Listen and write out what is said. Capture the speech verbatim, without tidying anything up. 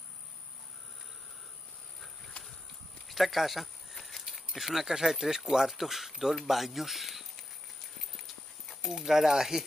Esta casa es una casa de tres cuartos, dos baños, un garaje.